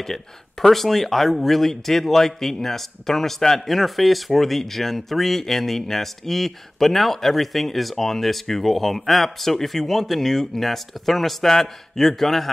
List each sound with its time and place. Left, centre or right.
0.0 s speech: centre